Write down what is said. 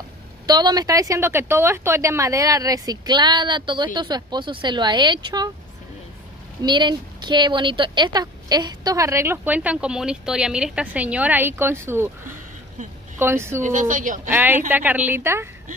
Todo me está diciendo que todo esto es de madera reciclada, todo esto su esposo se lo ha hecho. Sí. Miren qué bonito. Estos arreglos cuentan como una historia. Mire esta señora ahí con su... Esa soy yo. Ahí está Carlita.